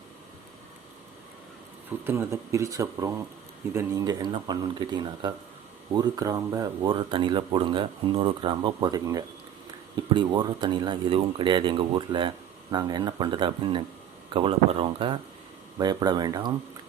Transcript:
சுற்றினதை பிரித்த அப்புறம் இதை நீங்கள் என்ன பண்ணணுன்னு கேட்டிங்கனாக்கா, ஒரு கிராம்பை ஓடுற தண்ணியில் போடுங்க, இன்னொரு கிராம்பை புதைங்க. இப்படி ஓடுற தண்ணியெலாம் எதுவும் கிடையாது எங்கள் ஊரில், நாங்கள் என்ன பண்ணுறது அப்படின்னு கவலைப்படுறவங்க பயப்பட வேண்டாம்.